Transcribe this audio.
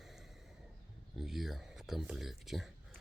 Є в комплекті.